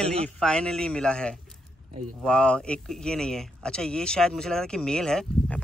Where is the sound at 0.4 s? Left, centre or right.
Centre.